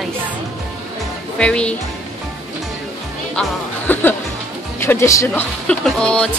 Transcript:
Nice. Very traditional.